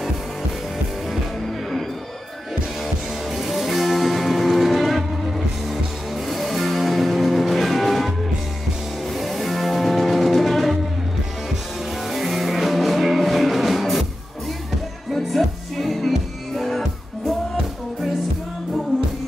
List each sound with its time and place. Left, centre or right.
2.8 s music: centre
9.1 s music: centre
12.1 s music: centre
15.1 s music: centre